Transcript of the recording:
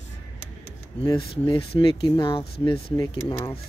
Miss Mickey Mouse, Miss Mickey Mouse.